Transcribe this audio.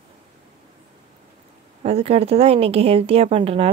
அதுக்கு அடுத்ததாக இன்றைக்கி ஹெல்த்தியாக பண்ணுறனால.